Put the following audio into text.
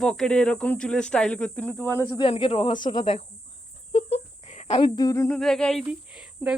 পকেটে এরকম চুলের স্টাইল করতুনু, তোমার শুধু এনকে রহস্যটা দেখো। আমি দূরুনু দেখাইনি। দেখো।